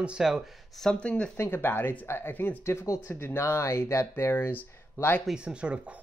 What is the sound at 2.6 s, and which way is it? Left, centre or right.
Speech, left.